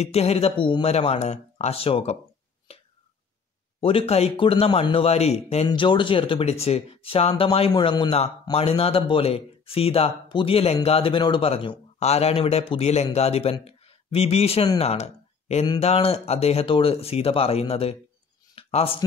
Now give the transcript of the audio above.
നിത്യഹരിത പൂമരമാണ് അശോകം. ഒരു കൈക്കുടന്ന മണ്ണുവാരി നെഞ്ചോട് ചേർത്ത് പിടിച്ച് ശാന്തമായി മുഴങ്ങുന്ന മണിനാദം പോലെ സീത പുതിയ ലങ്കാധിപനോട് പറഞ്ഞു. ആരാണിവിടെ പുതിയ ലങ്കാധിപൻ? വിഭീഷണനാണ്. എന്താണ് അദ്ദേഹത്തോട് സീത പറയുന്നത്?